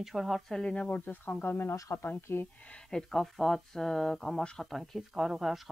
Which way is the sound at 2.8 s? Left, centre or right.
Centre.